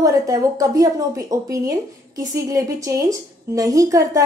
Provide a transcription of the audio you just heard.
हुआ रहता है, वो कभी अपना ओपिनियन किसी के लिए भी चेंज नहीं करता।